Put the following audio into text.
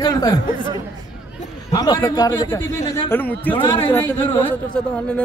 हमारे मुख्य अतिथि भी नजर ᱢᱩᱪᱟᱹᱫ ᱥᱮᱫ, ᱢᱩᱪᱟᱹᱫ ᱦᱟᱱᱛᱮ ᱪᱚᱴ ᱥᱮᱫ, ᱪᱚᱴ ᱥᱮᱫ ᱫᱚ ᱦᱟᱱᱮ᱾